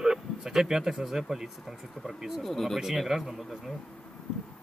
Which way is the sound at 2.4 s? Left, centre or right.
Centre.